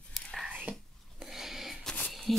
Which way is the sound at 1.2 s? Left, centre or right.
Centre.